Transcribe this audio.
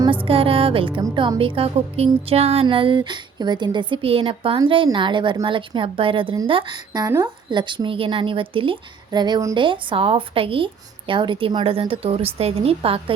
ನಮಸ್ಕಾರ, welcome to Ambika cooking channel. ಇವತ್ತಿನ recipe ಏನಪ್ಪ ಅಂದರೆ, ನಾಳೆ ವರಮಹಾಲಕ್ಷ್ಮಿ ಹಬ್ಬ ಇರೋದ್ರಿಂದ ನಾನು ಲಕ್ಷ್ಮಿಗೆ ನಾನಿವತ್ತಿಲ್ಲಿ ರವೆ ಉಂಡೆ ಸಾಫ್ಟಾಗಿ ಯಾವ ರೀತಿ ಮಾಡೋದು ಅಂತ ತೋರಿಸ್ತಾ ಇದ್ದೀನಿ. ಪಾಕ.